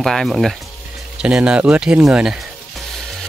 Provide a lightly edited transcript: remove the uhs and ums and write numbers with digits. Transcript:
Vai mọi người, cho nên là ướt hết người này.